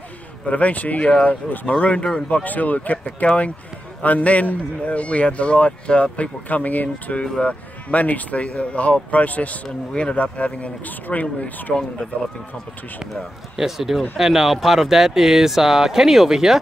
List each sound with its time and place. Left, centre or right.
0.5 s speech: left
2.2 s speech: left
6.5 s speech: left
7.1 s speech: left
7.4 s speech: left
13.1 s speech: centre